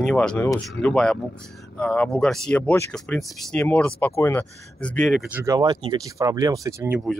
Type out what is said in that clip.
Неважно, в общем, любая Абу Гарсия бочка, в принципе, с ней можно спокойно с берега джиговать, никаких проблем с этим не будет.